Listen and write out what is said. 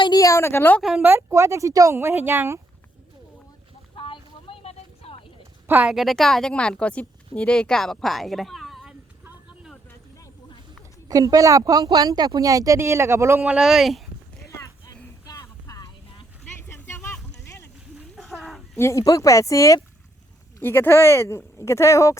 เดียวน่ะก็ลกให้มันเบิดกลัวจักสิจงไว้เฮ็ดหยัง ผายก็ได้กล้าจักหมาดก็สินี่เด้กล้าบักผายก็ได้ ขึ้นไปรับของขวัญจากผู้ใหญ่ใจดีแล้วก็บ่ลงมาเลย อีปึก80อีกระเทยอีกระเทย